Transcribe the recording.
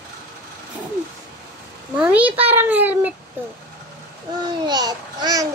Mami, parang helmet to. Helmet.